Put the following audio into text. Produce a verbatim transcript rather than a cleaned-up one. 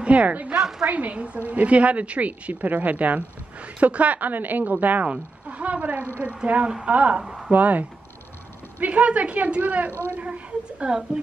Here. Like, not framing, so we If you had a treat, she'd put her head down. So cut on an angle down. Uh-huh, but I have to cut down up. Why? Because I can't do that when her head's up. Like,